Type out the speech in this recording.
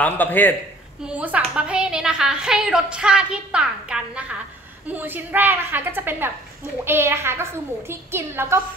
3 ประเภท หมูสามประเภทนี้นะคะ ให้รสชาติที่ต่างกันนะคะ หมูชิ้นแรกนะคะ ก็จะเป็นแบบหมู A นะคะ ก็คือหมูที่กินแล้วก็